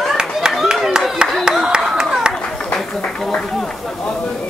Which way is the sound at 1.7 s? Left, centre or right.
Centre.